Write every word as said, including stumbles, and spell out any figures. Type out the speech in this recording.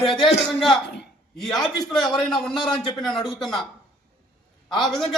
అదే విధంగా ఈ ఆఫీసులో ఎవరైనా ఉన్నారా అని చెప్పి నేను అడుగుతున్నా. ఆ విధంగా.